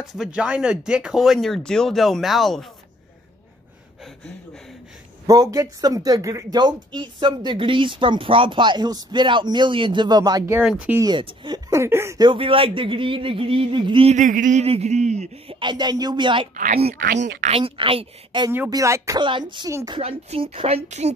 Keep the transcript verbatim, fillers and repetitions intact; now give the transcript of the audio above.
Vagina, dick hole in your dildo mouth. Bro, get some degree. Don't eat some degrees from Prabhupada. He'll spit out millions of them. I guarantee it. He'll be like, degree, degree, degree, degree, degree. And then you'll be like, ang, ang, ang, ang. And you'll be like, crunching, crunching, crunching.